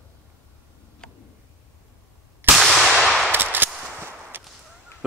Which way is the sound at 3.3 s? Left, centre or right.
Right.